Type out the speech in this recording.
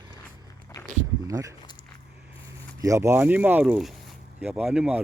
Bunlar yabani marul. Yabani marul.